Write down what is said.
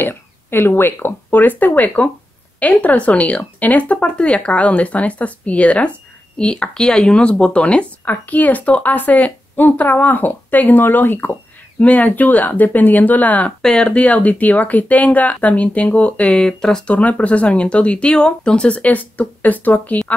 El hueco. Por este hueco entra el sonido. En esta parte de acá donde están estas piedras y aquí hay unos botones. Aquí esto hace un trabajo tecnológico. Me ayuda dependiendo la pérdida auditiva que tenga. También tengo trastorno de procesamiento auditivo. Entonces esto aquí.